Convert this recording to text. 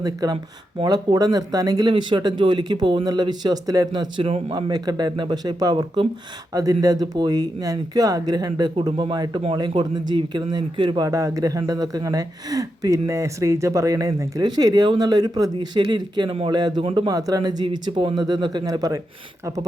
നിൽക്കണം, മോളെ കൂടെ നിർത്താനെങ്കിലും വിശ്വേട്ടൻ ജോലിക്ക് പോകുമെന്നുള്ള വിശ്വാസത്തിലായിരുന്നു അച്ഛനും അമ്മയൊക്കെ ഉണ്ടായിരുന്നത്. പക്ഷേ ഇപ്പോൾ അവർക്കും അതിന്റെ അത് പോയി. എനിക്കും ആഗ്രഹമുണ്ട് കുടുംബമായിട്ട് മോളെയും കൊടുന്ന് ജീവിക്കണമെന്ന് എനിക്കും ഒരുപാട് ആഗ്രഹമുണ്ടെന്നൊക്കെ ഇങ്ങനെ പിന്നെ ശ്രീജ പറയണേ. എന്തെങ്കിലും ശരിയാവും എന്നുള്ളൊരു പ്രതീക്ഷയിലിരിക്കുകയാണ് മോളെ, അതുകൊണ്ട് മാത്രമാണ് ജീവിച്ച് പോകുന്നത് എന്നൊക്കെ ഇങ്ങനെ പറയും. അപ്പോൾ.